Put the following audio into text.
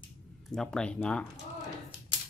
Góc đây đó.